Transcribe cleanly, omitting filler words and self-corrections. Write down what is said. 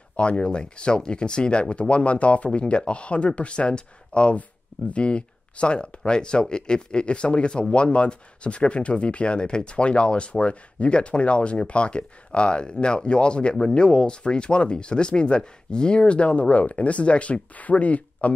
on your link. So you can see that with the 1 month offer, we can get 100% of the sign up, right? So if somebody gets a 1 month subscription to a VPN, they pay $20 for it, you get $20 in your pocket. Now, you'll also get renewals for each one of these. So this means that years down the road, and this is actually pretty